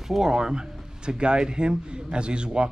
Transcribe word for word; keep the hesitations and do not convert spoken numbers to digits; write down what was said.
Forearm to guide him as he's walking.